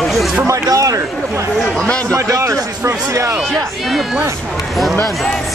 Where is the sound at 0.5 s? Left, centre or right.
Right.